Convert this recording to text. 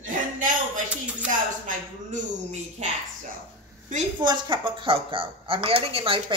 No, but she loves my gloomy castle. 3/4 cup of cocoa. I'm adding in my